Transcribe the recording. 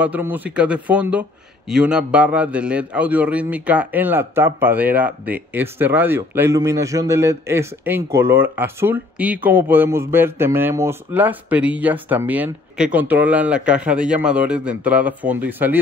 Cuatro músicas de fondo y una barra de LED audiorítmica en la tapadera de este radio. La iluminación de LED es en color azul y como podemos ver tenemos las perillas también que controlan la caja de llamadores de entrada, fondo y salida.